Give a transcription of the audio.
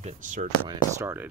Search when it started.